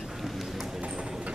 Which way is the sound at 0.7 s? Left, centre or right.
Right.